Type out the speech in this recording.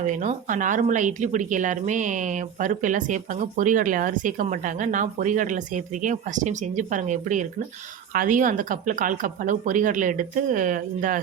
வேணும். நார்மலாக இட்லி பொடிக்கு எல்லாருமே பருப்பு எல்லாம் சேர்ப்பாங்க, பொரிகடலை யாரும் சேர்க்க மாட்டாங்க. நான் பொரிகடலை சேர்த்துருக்கேன். ஃபஸ்ட் டைம் செஞ்சு பாருங்கள் எப்படி இருக்குன்னு. அதையும் அந்த கப்பில் 1/4 கப் அளவு பொரிகடலை எடுத்து இந்த.